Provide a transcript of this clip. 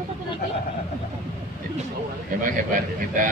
Memang hebat kita.